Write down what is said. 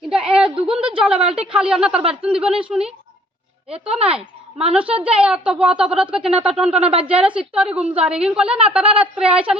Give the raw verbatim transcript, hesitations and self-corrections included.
কিন্তু এ দুগুণ তো জলে বালতি খালি আর না তার বাড়িতে দিব না শুনি। এ তো নাই মানুষের যে এত পথ অবরোধ করছে না, তার টনটনে বাজ্যারে চিত্তরি ঘুম জারি করলে না তারা রাত্রে আইসা।